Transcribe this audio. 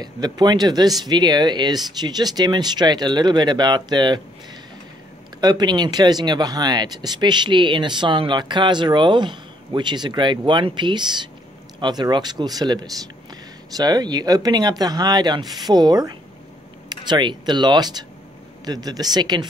The point of this video is to just demonstrate a little bit about the opening and closing of a hi-hat, especially in a song like Kaiserroll, which is a grade 1 piece of the Rock School syllabus. So you're opening up the hi-hat on 4, sorry, the last, the second